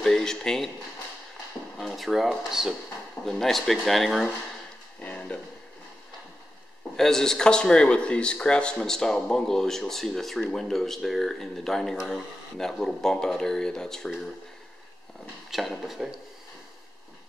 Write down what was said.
Beige paint throughout. It's a nice big dining room, and as is customary with these craftsman style bungalows, you'll see the three windows there in the dining room and that little bump out area, that's for your china buffet.